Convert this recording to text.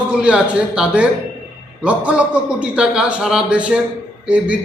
গুলি আছে তাদের লক্ষ লক্ষ কোটি টাকা সারা দেশের এই।